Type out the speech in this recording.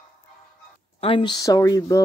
I'm sorry, but